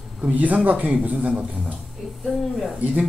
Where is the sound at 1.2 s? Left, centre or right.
Right.